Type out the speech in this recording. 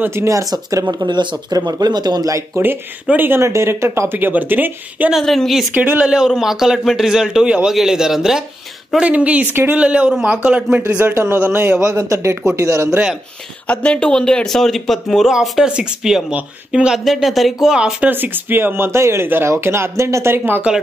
ಮತ್ತು ಇನ್ನೂ ಯಾರು ಸಬ್ಸ್ಕ್ರೈಬ್ ಮಾಡ್ಕೊಂಡಿಲ್ಲ, ಸಬ್ಸ್ಕ್ರೈಬ್ ಮಾಡ್ಕೊಳ್ಳಿ ಮತ್ತು ಒಂದು ಲೈಕ್ ಕೊಡಿ. ನೋಡಿ, ಈಗ ನಾನು ಡೈರೆಕ್ಟ್ ಟಾಪಿಕ್ಗೆ ಬರ್ತೀನಿ. ಏನಂದ್ರೆ ನಿಮಗೆ ಈ ಸ್ಕೆಡ್ಯೂಲಲ್ಲಿ ಅವರು Mach allotment result ಯಾವಾಗ ಹೇಳಿದ್ದಾರೆ ಅಂದ್ರೆ, ನೋಡಿ, ನಿಮಗೆ ಈ ಸ್ಕೆಡ್ಯೂಲಲ್ಲಿ ಅವರು Mach allotment result ಅನ್ನೋದನ್ನ ಯಾವಾಗಂತ ಡೇಟ್ ಕೊಟ್ಟಿದ್ದಾರೆ ಅಂದ್ರೆ 18/1/2023 after 6 PM. ನಿಮ್ಗೆ 18ನೇ ತಾರೀಕು after 6 PM ಅಂತ ಹೇಳಿದ್ದಾರೆ, ಓಕೆನಾ? 18ನೇ ತಾರೀಕು ಮಾಕ್.